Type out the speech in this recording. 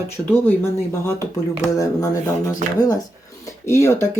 Чудовий, мене і багато полюбили, вона недавно з'явилась. І отакий.